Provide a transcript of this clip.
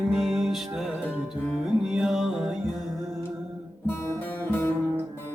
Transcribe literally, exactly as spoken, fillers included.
Demişler dünyayı.